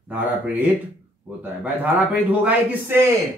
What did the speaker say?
धारा प्रेरित होता है। भाई धारा प्रेरित होगा ही किससे?